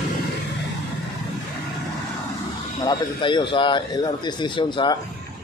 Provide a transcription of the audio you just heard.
Malapit na tayo sa LRT station sa